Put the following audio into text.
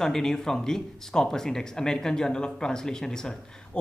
Continue from the Scopus Index, American Journal of Translation Research.